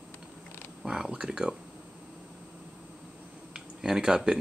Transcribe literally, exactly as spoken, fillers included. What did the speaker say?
Wow, look at it go. And it got bitten.